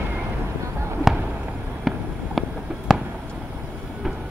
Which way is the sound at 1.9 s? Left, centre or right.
Centre.